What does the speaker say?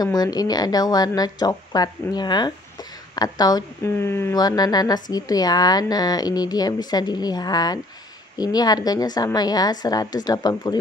Teman, ini ada warna coklatnya atau warna nanas gitu ya. Nah, ini dia bisa dilihat. Ini harganya sama ya, 180.000.